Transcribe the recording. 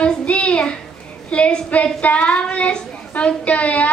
Buenos días, respetables autoridades.